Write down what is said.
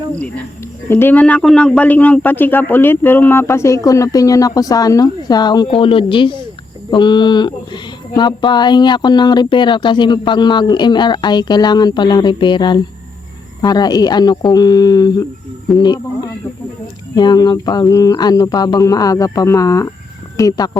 Hindi na. Hindi man ako nagbalik ng pa-check up ulit, pero mapasecond opinion ako sa ano, sa oncologist. Kung mapahingi ako ng referral kasi pag mag-MRI kailangan palang referral para i-ano kung hindi yang pag ano pa bang maaga pa makita ko.